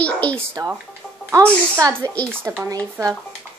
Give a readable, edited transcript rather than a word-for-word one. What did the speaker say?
Easter. I'll just add the Easter Bunny for.